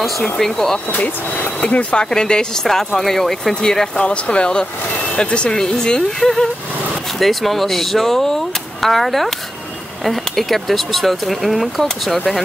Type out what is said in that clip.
Snoepwinkelachtig iets. Ik moet vaker in deze straat hangen, joh. Ik vind hier echt alles geweldig. Het is amazing. Deze man was zo aardig. En ik heb dus besloten om een kokosnoot bij hem.